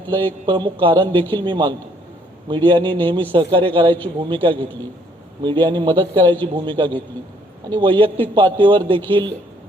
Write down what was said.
एक प्रमुख कारण देखील मी मानतो. मीडियाने नेहमी सहकार्य करायची भूमिका घेतली, मीडियाने मदत करायची भूमिका घेतली आणि वैयक्तिक पातळीवर देखील.